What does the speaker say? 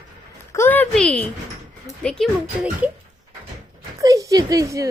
খুব হ্যাপি। দেখি মুখটা দেখি। খুশি খুশি।